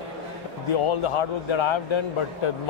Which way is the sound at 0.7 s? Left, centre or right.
Left.